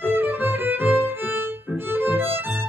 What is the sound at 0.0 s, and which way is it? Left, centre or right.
Violin, right.